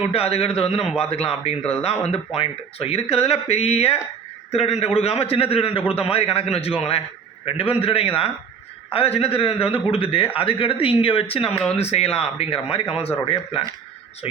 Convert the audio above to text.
விட்டு அதுக்கடுத்து வந்து நம்ம பார்த்துக்கலாம் அப்படின்றது தான் வந்து பாயிண்ட். ஸோ இருக்கிறதுல பெரிய திருடன்ட்ட கொடுக்காம சின்ன திருடன்ட்ட கொடுத்த மாதிரி கணக்குன்னு வச்சுக்கோங்களேன். ரெண்டு பேரும் திருடங்க தான். அதில் சின்ன திருடன்ட்ட வந்து கொடுத்துட்டு அதுக்கடுத்து இங்கே வச்சு நம்மளை வந்து செய்யலாம் அப்படிங்கிற மாதிரி கமல் சாரோடைய பிளான். ஸோ.